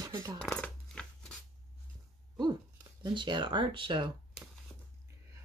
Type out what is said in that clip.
Her dots. Ooh, then she had an art show.